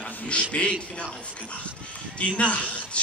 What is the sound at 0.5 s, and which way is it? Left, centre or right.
Speech, left.